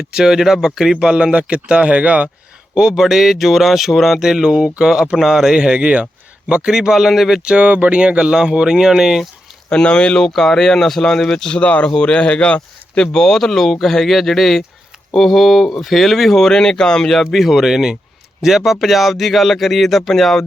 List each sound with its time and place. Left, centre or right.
0.1 s speech: centre
0.9 s speech: centre
2.7 s speech: centre
6.7 s speech: centre
7.4 s speech: right; by 9.2 s centre
9.6 s speech: centre
11.6 s a man's voice: left
13.1 s speech: centre